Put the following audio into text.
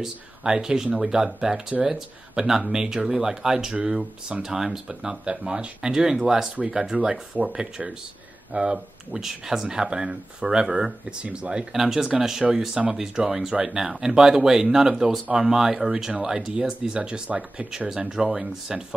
I occasionally got back to it, but not majorly. Like, I drew sometimes, but not that much. And during the last week, I drew like 4 pictures, which hasn't happened in forever, it seems like. And I'm just gonna show you some of these drawings right now. And by the way, none of those are my original ideas. These are just like pictures and drawings and